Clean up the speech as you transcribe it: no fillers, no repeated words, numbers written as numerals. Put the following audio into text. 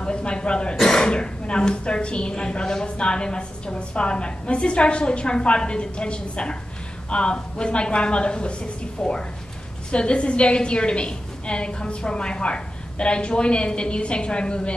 With my brother and sister. When I was 13, my brother was 9 and my sister was 5. My sister actually turned 5 at the detention center with my grandmother, who was 64. So this is very dear to me, and it comes from my heart that I join in the New Sanctuary Movement.